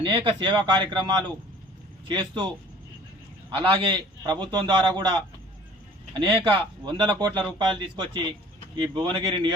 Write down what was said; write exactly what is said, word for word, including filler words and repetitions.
అనేక సేవా కార్యక్రమాలు చేస్తూ, అలాగే ప్రభుత్వం ద్వారా కూడా అనేక వందల కోట్ల రూపాయలు తీసుకొచ్చి ఈ భువనగిరి నియోజక.